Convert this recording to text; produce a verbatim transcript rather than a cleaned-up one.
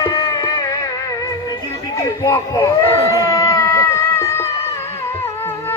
বিকিরি বিকিরি পক পক।